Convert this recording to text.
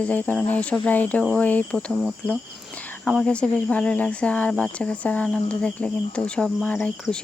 যায়, কারণ এইসব রাইডে ও এই প্রথম উঠলো। আমার কাছে বেশ ভালোই লাগছে। আর বাচ্চা কাচ্চার আনন্দ দেখলে কিন্তু সব মারাই খুশি।